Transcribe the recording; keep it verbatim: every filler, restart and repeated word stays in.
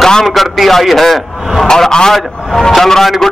काम करती आई है और आज चंद्रायन।